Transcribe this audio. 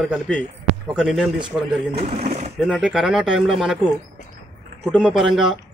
కలిపి ఒక నిర్ణయం తీసుకోవడం జరిగింది. ఏంటంటే కరోనా టైంలో మనకు కుటుంబ పరంగా